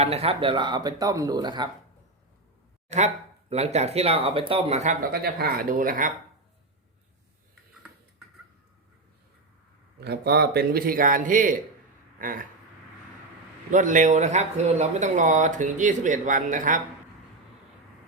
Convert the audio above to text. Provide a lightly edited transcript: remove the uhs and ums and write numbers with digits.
นะครับ เดี๋ยวเราเอาไปต้มดูนะครับ ครับ หลังจากที่เราเอาไปต้มนะครับ เราก็จะผ่าดูนะครับ ครับก็เป็นวิธีการที่ รวดเร็วนะครับ คือเราไม่ต้องรอถึง 21 วันนะครับ